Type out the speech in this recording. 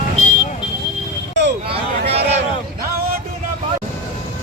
నా ఓటు నా.